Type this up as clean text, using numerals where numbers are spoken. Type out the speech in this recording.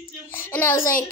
And I was like,